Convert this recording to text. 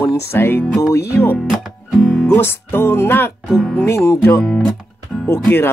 Unsay tuyo, gusto na kog minjo. Okay ra.